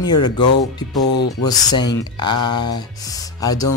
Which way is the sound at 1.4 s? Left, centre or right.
Centre.